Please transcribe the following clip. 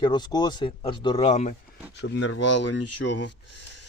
Розкоси аж до рами, щоб не рвало нічого.